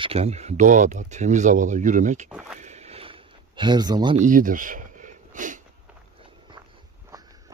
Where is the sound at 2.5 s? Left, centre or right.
Right.